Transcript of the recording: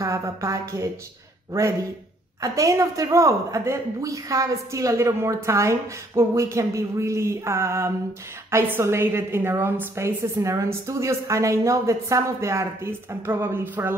Have a package ready. At the end of the road, we have still a little more time where we can be really isolated in our own spaces, in our own studios. And I know that some of the artists, and probably for a